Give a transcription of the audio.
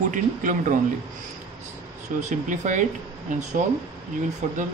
Foot in kilometer only. So simplify it and solve. You will further.